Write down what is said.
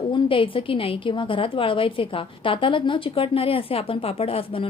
ऊन द्यायचं की नाही किंवा घरात वाळवायचे का, ताटाला न चिकटणारे असे आपण पापड आज बनवणार.